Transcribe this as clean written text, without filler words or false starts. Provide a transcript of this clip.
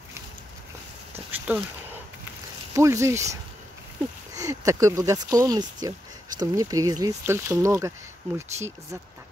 Так что пользуюсь такой благосклонностью, что мне привезли столько много мульчи за так.